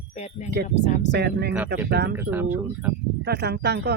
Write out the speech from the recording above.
81 กับ 30 81 ครับ กับ 781 กับ 30 ครับ ถ้าทางตั้งก็